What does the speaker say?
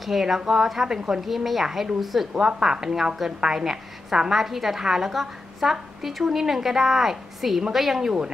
เค แล้วก็ถ้าเป็นคนที่ไม่อยากให้รู้สึกว่าปากเป็นเงาเกินไปเนี่ย สามารถที่จะทาแล้วก็ซับทิชชู่นิดนึงก็ได้ สีมันก็ยังอยู่